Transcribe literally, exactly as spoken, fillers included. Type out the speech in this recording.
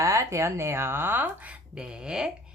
되었네요. 네.